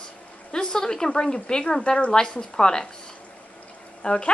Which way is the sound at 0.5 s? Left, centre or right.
Centre.